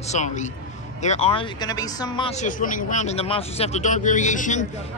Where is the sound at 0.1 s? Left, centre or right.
Centre.